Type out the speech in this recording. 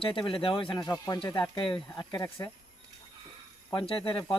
পঞ্চায়েতে বলে দেওয়া হয়েছে না, সব পঞ্চায়েতে আটকে আটকে রাখছে। পঞ্চায়েতের।